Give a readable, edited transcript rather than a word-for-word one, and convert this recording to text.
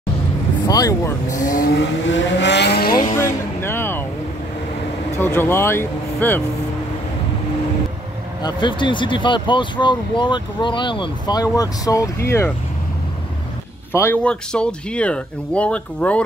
Fireworks. Open now till July 5th. At 1565 Post Road, Warwick, Rhode Island. Fireworks sold here. Fireworks sold here in Warwick, Rhode